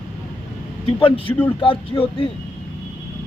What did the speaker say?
ती पण शेड्यूल कास्टची होती.